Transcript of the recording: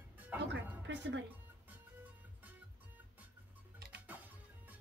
Okay, press the button.